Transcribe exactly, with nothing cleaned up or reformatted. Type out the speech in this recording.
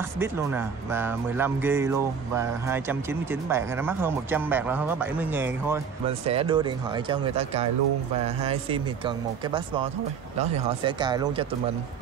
Speed luôn nè và mười lăm gi ga bai luôn và hai trăm chín mươi chín bạc thì nó mắc hơn một trăm bạc là hơn có bảy mươi ngàn thôi. Mình sẽ đưa điện thoại cho người ta cài luôn và hai sim thì cần một cái passport thôi. Đó thì họ sẽ cài luôn cho tụi mình.